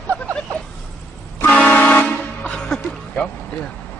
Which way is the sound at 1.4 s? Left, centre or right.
Centre.